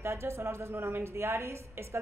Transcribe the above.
Són els desnonaments diaris, és que